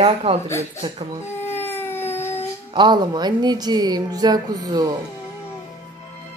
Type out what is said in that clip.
Ayağa kaldırıyordu takımı. Ağlama anneciğim, güzel kuzum.